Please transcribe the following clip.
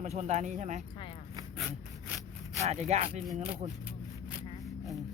มาชนตานี้ใช่ไหม ใช่ค่ะ อาจจะยากนิดนึงนะทุกคน ฮะ เออ